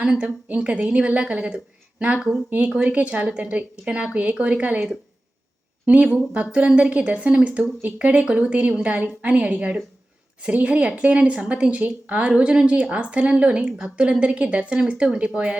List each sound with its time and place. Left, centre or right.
0.2 s a woman's voice: right
5.8 s a woman's voice: right